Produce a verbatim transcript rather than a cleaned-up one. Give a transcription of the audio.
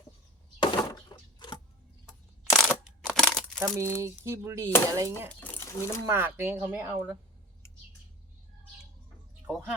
ถ้ามีขี้บุหรี่อะไรเงี้ย มีน้ำหมากเงี้ยเขาไม่เอาแล้ว เขาห้าม